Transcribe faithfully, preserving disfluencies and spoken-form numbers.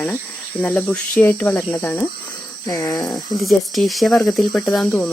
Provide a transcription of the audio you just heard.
നല്ല ബുഷിയായിട്ട് വളരുന്നതാണ്. ഇത് ജസ്റ്റീഷ്യ വർഗത്തിൽപ്പെട്ടതാന്ന് തോന്നുന്നു.